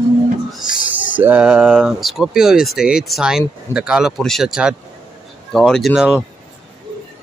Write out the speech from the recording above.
Scorpio is the eighth sign in the Kalapurusha chart, the original.